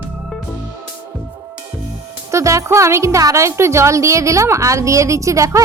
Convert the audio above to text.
তো দেখো আমি কিন্তু আরও একটু জল দিয়ে দিলাম, আর দিয়ে দিচ্ছি দেখো।